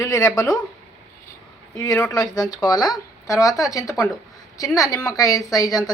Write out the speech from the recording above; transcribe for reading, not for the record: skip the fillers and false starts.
వెల్లుల్లి రెబ్బలు ఇవి రోట్లో వేసి దంచుకోవాలా. తర్వాత చింతపండు చిన్న నిమ్మకాయ సైజ్ అంత.